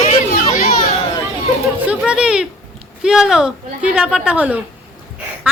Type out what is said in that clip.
সুপ্রদীপ, কি হলো? কি ব্যাপারটা হলো?